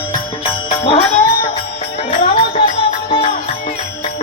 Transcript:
महादेव रामोशाचा मुलगा.